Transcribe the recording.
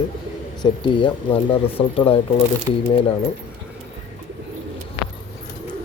Set ചെയ്യാം. നല്ല resulted ആയിട്ടുള്ളൊരു ഫീമെയിലാണ്.